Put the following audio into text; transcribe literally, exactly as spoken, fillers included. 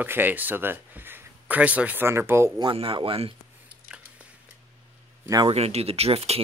Okay, so the Chrysler Thunderbolt won that one. Now we're gonna do the Drift King.